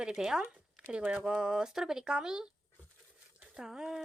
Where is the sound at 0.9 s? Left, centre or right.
Right.